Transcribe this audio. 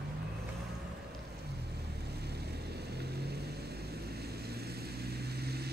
(no speech)